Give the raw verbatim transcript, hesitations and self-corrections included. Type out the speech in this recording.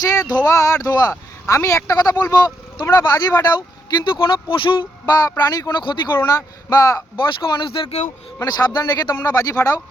ধোয়া আর ধোয়া। আমি একটা কথা বলবো, তোমরা বাজি ফাটাও, কিন্তু কোনো পশু বা প্রাণীর কোনো ক্ষতি করো না, বা বয়স্ক মানুষদেরকেও মানে সাবধান রেখে তোমরা বাজি ফাটাও।